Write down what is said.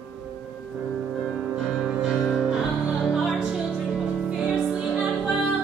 I love our children both fiercely and well.